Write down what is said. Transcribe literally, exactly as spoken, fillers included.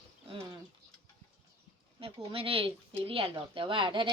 อืม แม่ครูไม่ได้ซีเรียสหรอกแต่ว่าถ้าได้